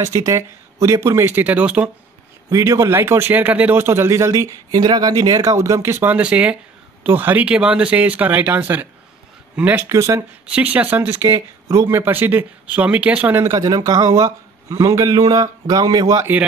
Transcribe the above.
स्थित है? उदयपुर में स्थित है दोस्तों। वीडियो को लाइक और शेयर कर दे दोस्तों जल्दी जल्दी। इंदिरा गांधी नहर का उद्गम किस बांध से है? तो हरी के बांध से इसका right answer. Next question, शिक्षा संत के रूप में प्रसिद्ध स्वामी केशवानंद का जन्म कहाँ हुआ? मंगलूणा गांव में हुआ। ए।